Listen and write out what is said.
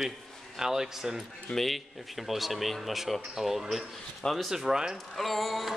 Alex and me, if you can probably see me, I'm not sure how old we are. This is Ryan. Hello.